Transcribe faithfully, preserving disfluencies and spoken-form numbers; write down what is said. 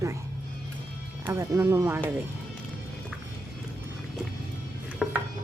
หน่อย เอาแบบนัวๆเลย